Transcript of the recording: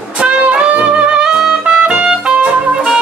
(no speech)